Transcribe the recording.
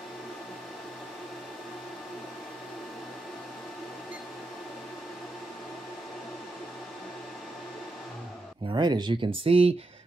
All right, as you can see,